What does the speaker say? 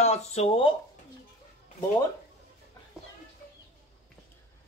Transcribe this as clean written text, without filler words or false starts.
Số 4.